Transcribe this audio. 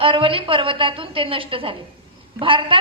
अरवली पर्वतातून ते नष्ट झाले. भारतात.